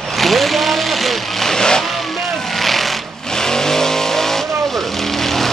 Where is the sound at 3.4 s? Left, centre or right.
Centre.